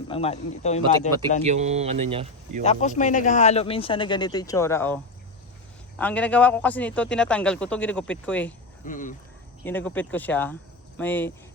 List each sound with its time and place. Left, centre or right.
0.1 s speech: centre
1.5 s speech: centre
2.6 s speech: centre
6.0 s speech: centre
8.8 s speech: left
9.6 s speech: centre